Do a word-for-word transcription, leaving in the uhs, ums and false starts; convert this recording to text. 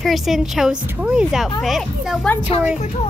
Person chose Tori's outfit. Right, so one Tori for Tori.